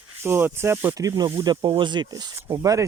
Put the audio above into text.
То це потрібно буде повозитись. У березні.